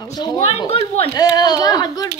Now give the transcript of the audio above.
So one good one. I got a good